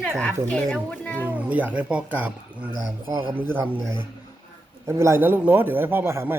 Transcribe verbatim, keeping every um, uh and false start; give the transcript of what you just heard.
แบบอัปเกรดอาวุธนะ อืมไม่อยากให้พ่อกลับแต่พ่อก็ไม่รู้จะทำไง ไม่เป็นไรนะลูกเนาะเดี๋ยวให้พ่อมาหาใหม่